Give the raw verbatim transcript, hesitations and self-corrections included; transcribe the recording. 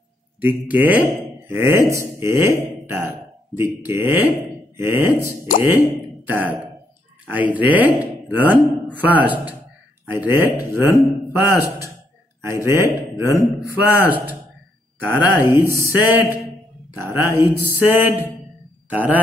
The cap has a tag. The cap has a tag. I rat run fast. I rat run fast. I rat run fast. Tara is sad. Tara is sad. Tara.